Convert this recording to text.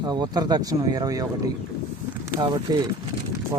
ఉత్తర దక్షిణం 21. కాబట్టి.